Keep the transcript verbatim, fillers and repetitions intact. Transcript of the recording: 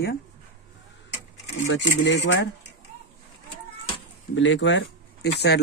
बची black wire, black wire इस side.